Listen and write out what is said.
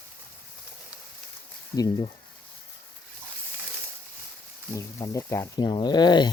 ยิ้มอยู่ นี่บรรยากาศพี่น้องเอ้ย